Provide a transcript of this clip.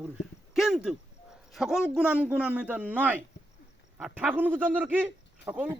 পুরুষ, কিন্তু সকল গুণান্বিত নয়। আর ঠাকুর চন্দ্র কি? সকল।